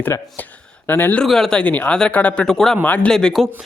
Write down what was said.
ನಾನು ಎಲ್ರಿಗೂ ಹೇಳ್ತಾ ಇದ್ದೀನಿ, ಆಧಾರ್ ಕಾರ್ಡ್ ಅಪ್ಡೇಟು ಕೂಡ ಮಾಡಲೇಬೇಕು.